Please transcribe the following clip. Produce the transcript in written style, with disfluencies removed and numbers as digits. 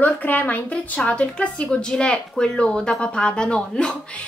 Color crema intrecciato, il classico gilet, quello da papà, da nonno.